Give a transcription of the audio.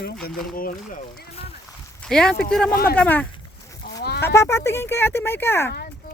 Ganda ng kuha nila, oh. Ayan, picture mo mag-ama. Ah, papatingin kay Ate Maika.